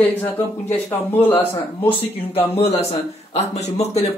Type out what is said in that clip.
جایہِ چھِ گژھان کٲم، کُنہِ جایہِ چھِ کانٛہہ مٲلہٕ آسان، موسیٖقی ہُنٛد کانٛہہ مٲلہٕ آسان، اَتھ منٛز چھِ مُختٔلِف۔